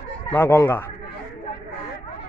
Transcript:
মা গঙ্গা।